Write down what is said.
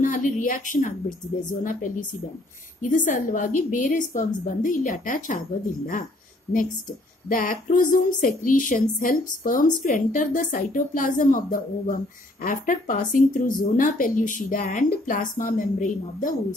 ಅಲ್ಲಿ reaction ಆಗ್ಬಿಡ್ತಿದೆ zona ಪೆಲ್ಯೂಸಿಡಾ. ಇದು ಸಲುವಾಗಿ ಬೇರೆ ಸ್ಪರ್ಮ್ಸ್ ಬಂದು ಇಲ್ಲಿ ಅಟ್ಯಾಚ್ ಆಗೋದಿಲ್ಲ. Next, the acrosome secretions help sperms to enter the cytoplasm of the ovum after passing through zona pellucida and plasma membrane of the.